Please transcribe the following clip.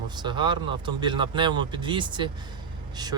Все гарно. Автомобіль на пневмопідвісці, що